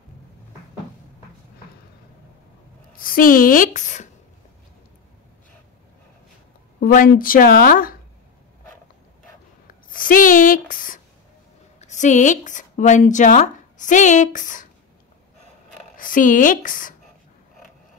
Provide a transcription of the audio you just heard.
6 1 ja 6, 6 1 ja 6, 6.